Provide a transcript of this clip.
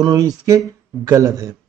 दोनों ही इसके गलत है।